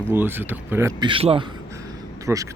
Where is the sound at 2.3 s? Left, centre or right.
Centre.